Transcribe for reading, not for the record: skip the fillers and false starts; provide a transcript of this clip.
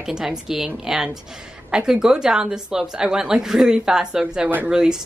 Second time skiing, and I could go down the slopes. I went like really fast though because I went really